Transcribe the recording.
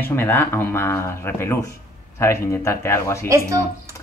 Eso me da aún más repelús, ¿sabes? Inyectarte algo así. Esto.